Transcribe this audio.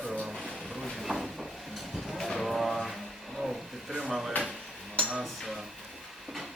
Вам, друзі, що, ну, підтримали нас.